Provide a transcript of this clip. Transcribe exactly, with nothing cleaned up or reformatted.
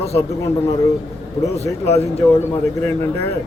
సర్దుకుంటున్నారు. ఇప్పుడు సీట్లు ఆశించే వాళ్ళు మా దగ్గర ఏంటంటే.